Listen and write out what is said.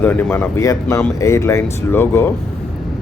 అదండి మన Vietnam airlines logo.